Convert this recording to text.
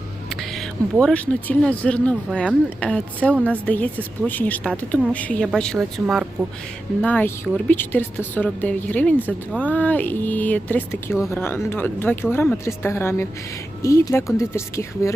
Борошно цільнозернове. Це у нас, здається, Сполучені Штати, тому що я бачила цю марку на Хьорбі, 449 гривень за 2 і 300 кілограм, 2 кілограми 300 грамів. І для кондитерських виробів.